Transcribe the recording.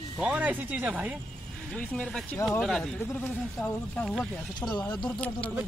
कौन ऐसी चीज है भाई जो इस मेरे बच्चे को डरा दी? क्या हुआ क्या? छोड़ दो, दूर दूर दूर।